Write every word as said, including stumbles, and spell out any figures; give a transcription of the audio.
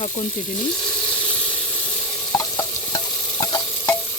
ಹಾಕ್ಕೊತಿದ್ದೀನಿ.